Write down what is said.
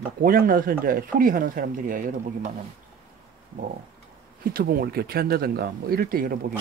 뭐 고장 나서 이제 수리하는 사람들이야 열어보지만은 뭐 히터봉을 교체한다든가 뭐 이럴 때 열어보지.